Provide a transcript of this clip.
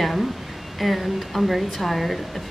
And I'm very tired.